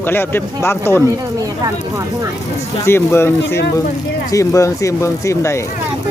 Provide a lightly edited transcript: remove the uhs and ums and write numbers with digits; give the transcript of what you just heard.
ก็แล้วแต่บางต้น ซิมเบิง ซิมเบิง ซิมเบิง ซิมเบิง ซิมได้